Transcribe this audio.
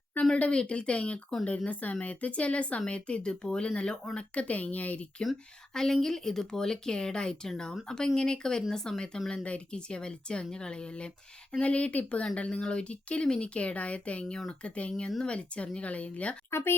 നമ്മളുടെ വീട്ടിൽ തേങ്ങയൊക്കെ കൊണ്ടുവരുന്ന സമയത്ത് ചില സമയത്ത് ഇതുപോലെ നല്ല ഉണക്ക തേങ്ങയായിരിക്കും, അല്ലെങ്കിൽ ഇതുപോലെ കേടായിട്ടുണ്ടാവും. അപ്പോൾ ഇങ്ങനെയൊക്കെ വരുന്ന സമയത്ത് നമ്മൾ എന്തായിരിക്കും ചെയ്യുക? വലിച്ചെറിഞ്ഞ് കളയല്ലേ. എന്നാൽ ഈ ടിപ്പ് കണ്ടാൽ നിങ്ങൾ ഒരിക്കലും ഇനി കേടായ തേങ്ങ, ഉണക്ക തേങ്ങയൊന്നും വലിച്ചെറിഞ്ഞ് കളയില്ല. അപ്പോൾ